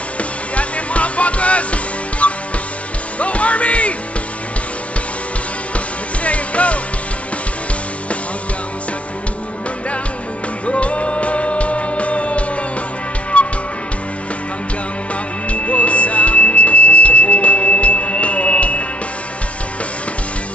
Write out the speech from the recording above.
You got them motherfuckers! Go Army! Let's sing it, go! Hanggang sa dulo ng mundo, hanggang maubos ang buo.